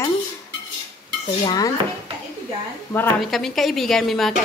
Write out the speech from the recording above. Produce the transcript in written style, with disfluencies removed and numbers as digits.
So, yan. Kaibigan. Marami kaming kaibigan. May mga